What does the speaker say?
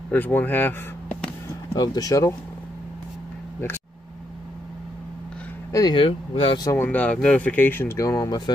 There's one half of the shuttle. Next. Anywho, without someone notifications going on my phone.